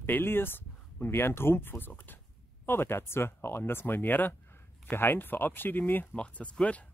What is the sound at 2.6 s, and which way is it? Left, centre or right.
Speech, left.